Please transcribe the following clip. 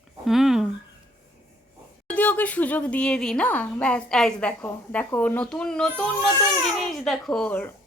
যদি ওকে সুযোগ দিয়ে দিই না, ব্যাস। এই দেখো দেখো, নতুন নতুন নতুন জিনিস দেখো।